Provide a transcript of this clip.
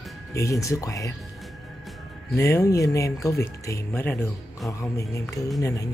Giữ gìn sức khỏe. Nếu như anh em có việc thì mới ra đường, còn không thì anh em cứ nên ở nhà.